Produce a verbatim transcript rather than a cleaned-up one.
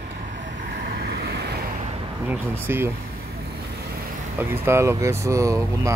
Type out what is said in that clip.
Muy sencillo. Aquí está lo que es uh, una.